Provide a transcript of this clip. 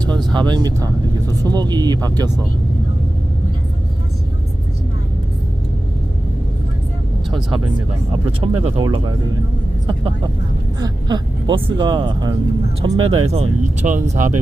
1400m. 여기서 수목이 바뀌었어. 1400m. 앞으로 1000m 더 올라가야 되네. 버스가 한 1000m에서 2400.